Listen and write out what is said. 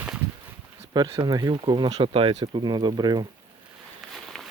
Сперся на гілку, вона шатається тут над обривом.